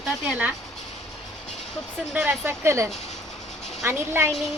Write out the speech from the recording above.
त्याला खूप सुंदर असा कलर आणि लाइनिंग.